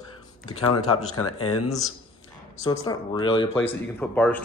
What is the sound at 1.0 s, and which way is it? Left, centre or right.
Speech, left.